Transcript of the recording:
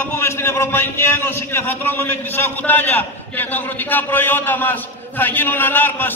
Μπούμε στην Ευρωπαϊκή Ένωση και θα τρώμε με χρυσά κουτάλια και τα αγροτικά προϊόντα μας θα γίνουν ανάρπαστα.